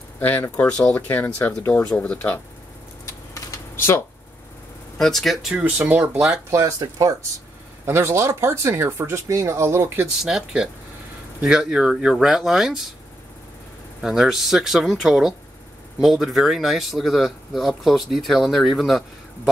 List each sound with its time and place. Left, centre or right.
0.2 s speech: left
0.9 s speech: left
3.5 s a sound: left
4.9 s speech: centre
5.7 s speech: right
6.5 s speech: right
7.8 s speech: right
10.2 s speech: centre
14.0 s speech: centre